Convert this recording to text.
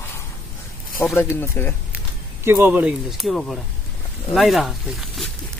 कपडा किन्नु थियो क्या। के कपडा किन्दैछ? के कपडा लगाइरहेको?